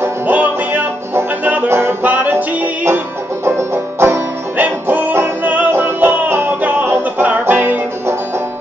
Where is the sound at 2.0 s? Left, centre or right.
Right.